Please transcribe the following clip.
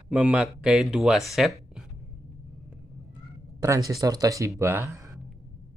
Memakai dua set transistor Toshiba.